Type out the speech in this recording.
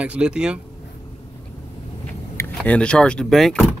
Lithium. And to charge the bank,